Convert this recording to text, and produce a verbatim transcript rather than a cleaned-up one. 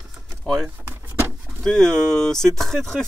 Ouais. Écoutez, euh, c'est très très